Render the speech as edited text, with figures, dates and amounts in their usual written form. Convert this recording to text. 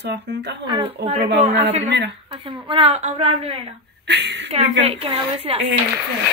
Todas juntas o probar una la primera. Hacemos, bueno, abro la primera. Que me da curiosidad.